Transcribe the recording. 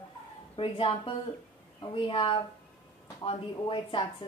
For example, we have on the OX axis.